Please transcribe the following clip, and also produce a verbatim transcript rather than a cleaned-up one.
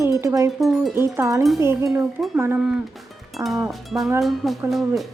ఇటువైపు ఈ తాలింపు వేగేలోపు మనం బంగాళదుంప ముక్కలు.